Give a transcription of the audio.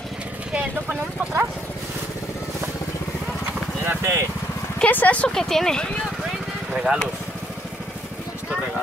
Que lo ponemos para atrás. Espérate. ¿Qué es eso que tiene? Regalos. Estos regalos.